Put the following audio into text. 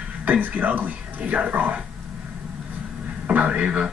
Things get ugly. You got it wrong. About Ava.